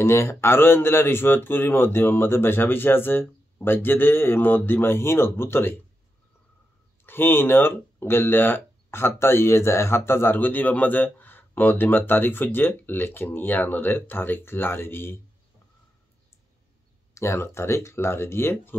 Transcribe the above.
Ene aró endilla ricwot kuri moddimar mazé beca beci asé, baijjé de ei moddima hínot bútore. Hínor gelle hátta iye hátta zargói de ibár mazé moddimar tarík foijjé, lekin yíanore tarík lari diyé. Yíanor tarík lari diyé.